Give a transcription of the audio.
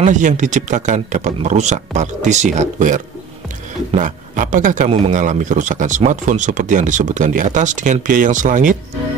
Panas yang diciptakan dapat merusak partisi hardware. Nah, apakah kamu mengalami kerusakan smartphone seperti yang disebutkan di atas dengan biaya yang selangit?